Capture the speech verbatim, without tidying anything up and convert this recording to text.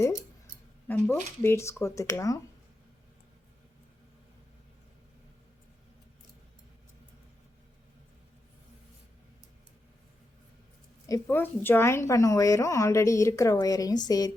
நம்ம பீட்ஸ் கோத்துக்கலாம். இப்போது ஜாயின் பண்ண ஒயரும் ஆல்ரெடி இருக்கிற ஒயரையும் சேர்த்து.